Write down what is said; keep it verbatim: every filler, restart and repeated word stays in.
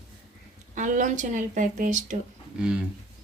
అల్లం చిన్నుల్లిపాయ పేస్టు. ఉమ్.